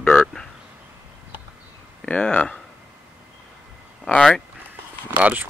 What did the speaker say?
Dirt. Yeah. All right. I just